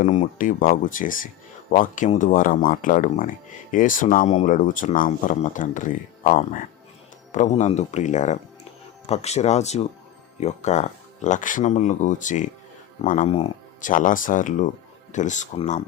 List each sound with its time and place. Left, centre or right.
0.0 s speech: left